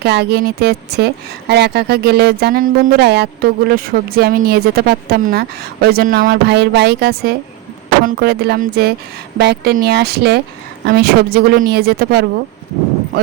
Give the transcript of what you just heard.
আগিয়ে নিতে যাচ্ছে। আর একা একা গেলে জানেন বন্ধুরা, এতগুলো সবজি আমি নিয়ে যেতে পারতাম না, ওই জন্য আমার ভাইয়ের বাইক আছে, ফোন করে দিলাম যে বাইকটা নিয়ে আসলে আমি সবজিগুলো নিয়ে যেতে পারবো।